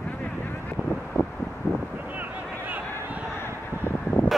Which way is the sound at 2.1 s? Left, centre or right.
Right.